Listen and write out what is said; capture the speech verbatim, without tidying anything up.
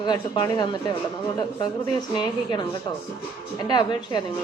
പണി തന്നിട്ടേ ഉള്ളൂ. അതുകൊണ്ട് പ്രകൃതിയെ സ്നേഹിക്കണം കേട്ടോ. എന്റെ അപേക്ഷയാണ് നിങ്ങൾ.